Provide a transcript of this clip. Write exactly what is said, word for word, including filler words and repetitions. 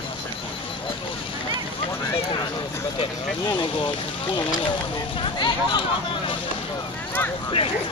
Ne, nego puno ne.